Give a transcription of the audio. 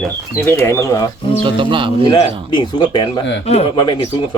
นี่ไฟแดงมันเหรอ มันตำรา นี่แหละ วิ่ง 0 กับ 8 ปะ มันไม่มี 0 กับ